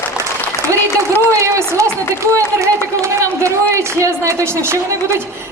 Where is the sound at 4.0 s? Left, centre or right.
Right.